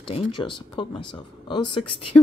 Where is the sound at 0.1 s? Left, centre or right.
Left.